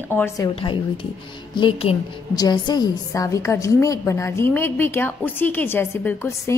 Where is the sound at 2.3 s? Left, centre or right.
Left.